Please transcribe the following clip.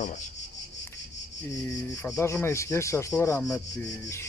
Μας. Φαντάζομαι η σχέση σας τώρα με τις